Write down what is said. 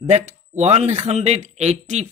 That 180.